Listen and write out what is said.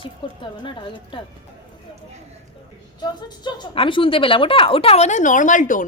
Achieve করতে হবে না টার্গেটটা। আমি শুনতে পেলাম, ওটা আমাদের নর্মাল টোন।